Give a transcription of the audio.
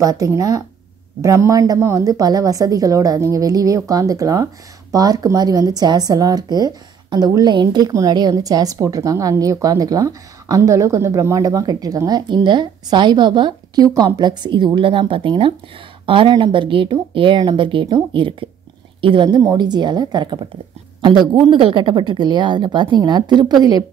பார்த்தீங்கன்னா பிரம்மாண்டமாக வந்து பல வசதிகளோட நீங்கள் வெளியவே உட்காந்துக்கலாம். பார்க்கு மாதிரி வந்து சேர்ஸ் எல்லாம் இருக்குது. அந்த உள்ள என்ட்ரிக்கு முன்னாடியே வந்து சேர்ஸ் போட்டிருக்காங்க, அங்கேயே உட்காந்துக்கலாம். அந்த அளவுக்கு வந்து பிரம்மாண்டமாக கட்டியிருக்காங்க. இந்த சாய்பாபா கியூ காம்ப்ளெக்ஸ் இது உள்ளே தான் பார்த்தீங்கன்னா 6ஆம் நம்பர் கேட்டும் 7ஆம் நம்பர் கேட்டும் இருக்குது. இது வந்து மோடிஜியால் திறக்கப்பட்டது. அந்த கூண்டுகள் கட்டப்பட்டிருக்கு இல்லையா, அதில் பார்த்தீங்கன்னா திருப்பதியில்.